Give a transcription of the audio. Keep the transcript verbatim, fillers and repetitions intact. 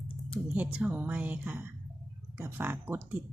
เพิ่งเฮ็ดช่องใหม่ค่ะก็ฝากกดติด